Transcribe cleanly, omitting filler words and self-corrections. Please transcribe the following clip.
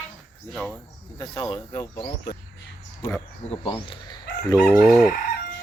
นี่เรากินแต่เช้าแล้วก็ป๋องเปิด นี่ก็ป๋อง รู้